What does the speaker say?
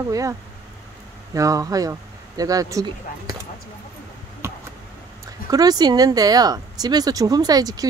하고요. 야, 하여. 내가 두 개. 그럴 수 있는데요. 집에서 중품 사이즈 키우.